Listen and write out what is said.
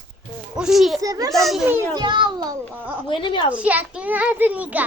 O şey, Sevemez miyiz ya, Allah Allah. Bu benim yavrum. Şeklin adı Nigar.